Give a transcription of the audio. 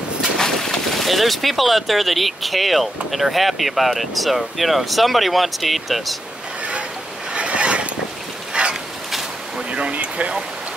Hey, there's people out there that eat kale and are happy about it, so, you know, somebody wants to eat this. Well, you don't eat kale?